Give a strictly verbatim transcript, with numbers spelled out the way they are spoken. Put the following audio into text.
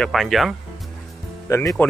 Panjang. Dan ini kondisi.